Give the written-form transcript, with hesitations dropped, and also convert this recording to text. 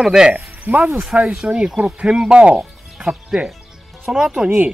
なので、まず最初にこの天場を買って、その後に